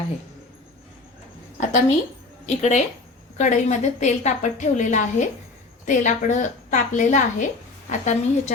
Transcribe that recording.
आहे. आता मी इकडे कढईमध्ये तेल तापत ठेवलेलं आहे. तेल आपलं तापलेलं आहे. आता मी ह्याच्या